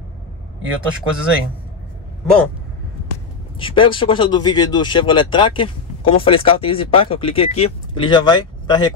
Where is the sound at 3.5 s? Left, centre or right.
Centre.